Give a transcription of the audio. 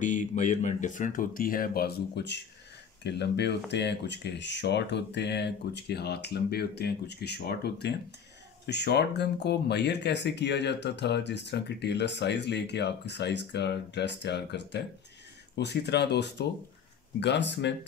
Measurement different होती है। बाजू कुछ के लंबे होते हैं, कुछ के शॉर्ट होते हैं, कुछ के हाथ लंबे होते हैं, कुछ के शॉर्ट होते हैं। तो शॉटगन को मेजर कैसे किया जाता था? जिस तरह की टेलर साइज़ लेके आपके साइज़ का ड्रेस तैयार करता है, उसी तरह दोस्तों गन स्मिथ।